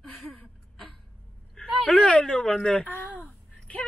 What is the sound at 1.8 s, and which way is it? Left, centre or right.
Speech, left.